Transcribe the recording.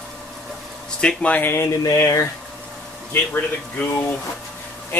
Stick my hand in there, get rid of the goo.